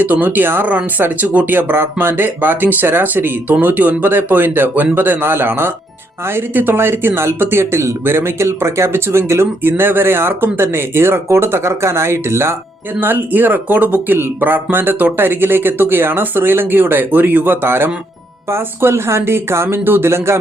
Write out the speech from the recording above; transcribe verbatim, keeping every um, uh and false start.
തൊണ്ണൂറ്റിയാറ് runs അടിച്ചുകൂട്ടിയ ബ്രാഡ്മാന്റെ batting ശരാശരി തൊണ്ണൂറ്റി ഒൻപത് പോയിന്റ് ഒൻപത് നാലാണ്. ആയിരത്തി തൊള്ളായിരത്തി നാൽപ്പത്തിയെട്ടിൽ വിരമിക്കൽ പ്രഖ്യാപിച്ചുവെങ്കിലും ഇന്നേ വരെ ആർക്കും തന്നെ ഈ റെക്കോർഡ് തകർക്കാനായിട്ടില്ല. എന്നാൽ ഈ റെക്കോർഡ് ബുക്കിൽ ബ്രാഡ്മാന്റെ തൊട്ടരികിലേക്ക് എത്തുകയാണ് ശ്രീലങ്കയുടെ ഒരു യുവതാരം. Pascual handy Kamindu ദിലങ്ക.